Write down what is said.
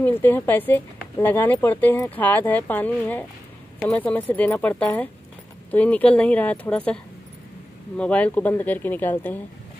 मिलते हैं पैसे, लगाने पड़ते हैं, खाद है, पानी है, समय समय से देना पड़ता है। तो ये निकल नहीं रहा है, थोड़ा सा मोबाइल को बंद करके निकालते हैं।